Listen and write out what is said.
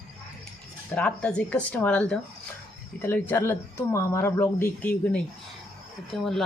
तर आत्ताच एक कस्टमर आलं होतं, मी त्याला विचारलं, "तुम हमारा ब्लॉग देखते हो की नाही?" तर ते म्हणलं.